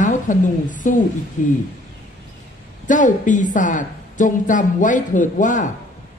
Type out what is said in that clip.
าวธนูสู้อีกที เจ้าปีศาจจงจำไว้เถิดว่า